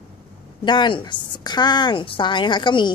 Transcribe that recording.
ด้านข้างซ้ายนะคะ ก็มี